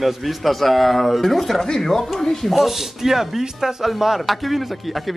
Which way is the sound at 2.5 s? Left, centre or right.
Centre.